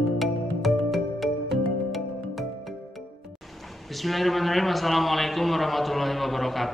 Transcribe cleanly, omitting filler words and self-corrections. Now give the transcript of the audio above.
Bismillahirrahmanirrahim. Assalamualaikum warahmatullahi wabarakatuh.